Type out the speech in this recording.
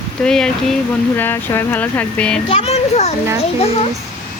তো এই আর কি বন্ধুরা, সবাই ভালো থাকবেন। কেমন ঝড়? আল্লাহ হাফেজ।